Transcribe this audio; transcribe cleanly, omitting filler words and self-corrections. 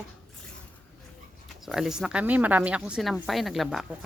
So, alis na kami. Marami akong sinampay. Naglaba ako.